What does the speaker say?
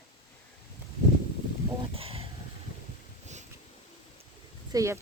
От. Це я.